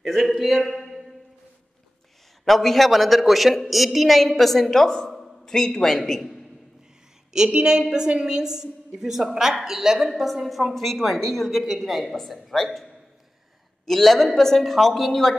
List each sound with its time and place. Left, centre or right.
0.0 s a sound: centre
2.4 s a woman's voice: centre
7.5 s a woman's voice: right; by 11.6 s centre
11.6 s a woman's voice: centre